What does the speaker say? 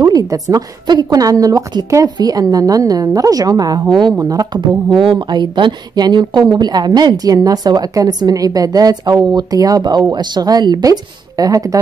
وليداتنا، فكيكون عندنا الوقت الكافي اننا نراجعوا معهم ونراقبوهم أيضا، يعني نقوموا بالأعمال ديالنا سواء كانت من عبادات أو طياب أو اشغال البيت. هكذا.